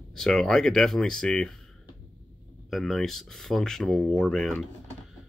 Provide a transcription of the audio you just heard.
So I could definitely see a nice functional warband.